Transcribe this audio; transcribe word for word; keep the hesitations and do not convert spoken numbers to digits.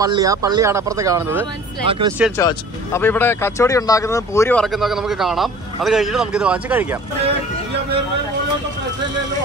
പള്ളി, ആ പള്ളിയാണ് അപ്പുറത്ത് കാണുന്നത്, ആ ക്രിസ്ത്യൻ ചർച്ച്. അപ്പൊ ഇവിടെ കച്ചോടി ഉണ്ടാക്കുന്നത്, പൂരി വറക്കുന്നതൊക്കെ നമുക്ക് കാണാം. അത് കഴിഞ്ഞിട്ട് നമുക്കിത് വാങ്ങിച്ച് കഴിക്കാം.